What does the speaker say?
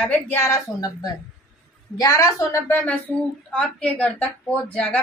1190, 1190 में सूट आपके घर तक पहुंच जाएगा।